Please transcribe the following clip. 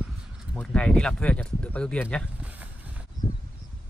Một ngày đi làm thuê ở Nhật được bao nhiêu tiền nhé.